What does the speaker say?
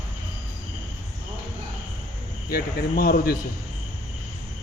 या ठिकाणी मारुतीचं.